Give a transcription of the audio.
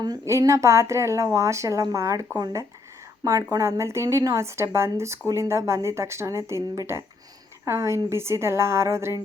ಇನ್ನು ಪಾತ್ರೆ ಎಲ್ಲ ವಾಶ್ ಎಲ್ಲ ಮಾಡಿಕೊಂಡೆ. ಮಾಡ್ಕೊಂಡಾದ್ಮೇಲೆ ತಿಂಡಿನೂ ಅಷ್ಟೇ, ಬಂದು ಸ್ಕೂಲಿಂದ ಬಂದಿದ ತಕ್ಷಣವೇ ತಿಂದ್ಬಿಟ್ಟೆ. ಇನ್ನು ಬಿಸಿದೆಲ್ಲ ಆರೋದ್ರಿಂದ.